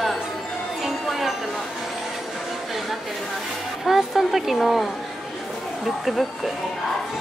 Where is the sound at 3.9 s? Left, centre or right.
Centre.